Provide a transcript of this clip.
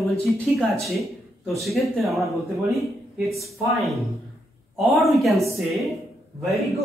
বলছি ঠিক আছে, তো সেক্ষেত্রে আমরা বলতে পারি it's fine, or we can say very good.